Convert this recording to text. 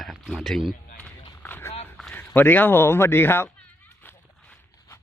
ครับมาถึง สวัสดีครับผมสวัสดีครับ